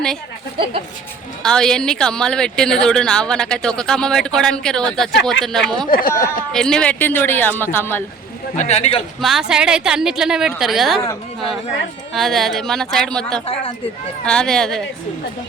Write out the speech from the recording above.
ఎన్ని కమ్మలు పెట్టింది చూడు నా అవ్వ. నాకైతే ఒక కమ్మ పెట్టుకోవడానికి రోజు చచ్చిపోతున్నాము. ఎన్ని పెట్టింది చూడు ఈ అమ్మ కమ్మలు. మా సైడ్ అయితే అన్నిట్లనే పెడతారు కదా. అదే అదే మన సైడ్ మొత్తం అదే అదే.